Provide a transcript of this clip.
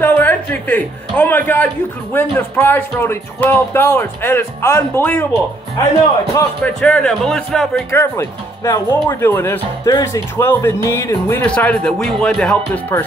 Entry fee. Oh my God, you could win this prize for only $12, and it's unbelievable. I know, I tossed my chair down, but listen up very carefully. Now, what we're doing is, there is a 12 in need, and we decided that we wanted to help this person.